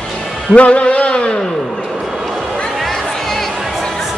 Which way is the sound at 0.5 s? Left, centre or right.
Left.